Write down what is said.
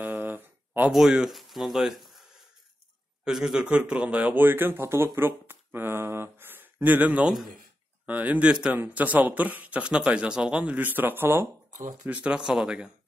Обою мындай, өзүңүздөр көрүп тургандай обой экен. Потолок бирок эмне эле мына МДФтен жасалыптыр, жакшынакай жасалган. Люстра калабы? Калат. Люстра калат экен.